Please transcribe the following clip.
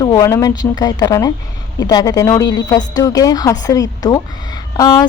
ಒಣಮೆಣ್ಸಿನ್ಕಾಯಿ ಥರನೇ ಇದಾಗುತ್ತೆ ನೋಡಿ. ಇಲ್ಲಿ ಫಸ್ಟುಗೆ ಹಸಿರಿತ್ತು.